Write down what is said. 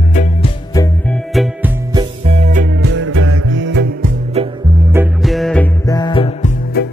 Berbagi, bercerita.